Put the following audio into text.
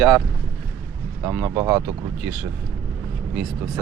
Яр. Там набагато крутіше місто все.